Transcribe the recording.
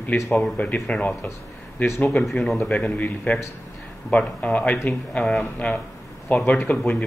Placed forward by different authors. There is no confusion on the wagon wheel effects, but I think for vertical bowing.